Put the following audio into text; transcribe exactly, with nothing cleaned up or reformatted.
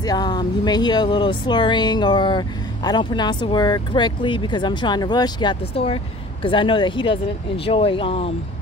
Um, you may hear a little slurring or I don't pronounce the word correctly because I'm trying to rush, get out the store, because I know that he doesn't enjoy um,